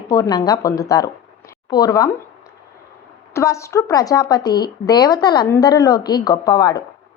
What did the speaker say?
పరిపూర్ణంగా పొందుతారు. పూర్వం త్వష్టృ ప్రజాపతి దేవతలందరిలోకి గొప్పవాడు.